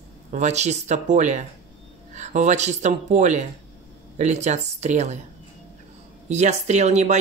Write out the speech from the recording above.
Во чисто поле, во чистом поле летят стрелы. Я стрел не боюсь.